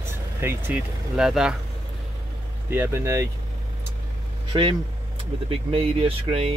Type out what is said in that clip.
Heated leather, the ebony trim with the big media screen.